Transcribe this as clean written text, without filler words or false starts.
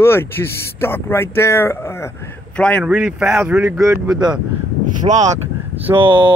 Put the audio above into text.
Good. She's stuck right there, flying really fast, really good with the flock. So.